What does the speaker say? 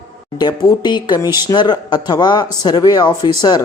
Deputy commissioner ಅಥವಾ survey officer.